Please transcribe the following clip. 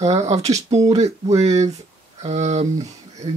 I've just bored it with in